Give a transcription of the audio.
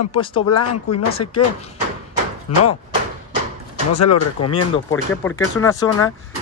Puesto blanco y no sé qué. No, no se lo recomiendo. ¿Por qué? Porque es una zona